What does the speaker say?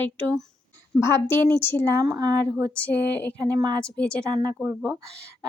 একটু ভাপ দিয়ে নিচ্ছিলাম। আর হচ্ছে এখানে মাছ ভেজে রান্না করব।